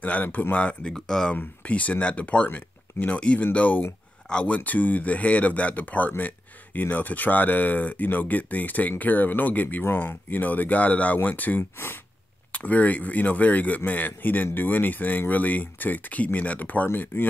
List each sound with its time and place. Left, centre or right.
0.0 s speech: left
0.9 s speech: centre
1.3 s speech: left
4.6 s speech: left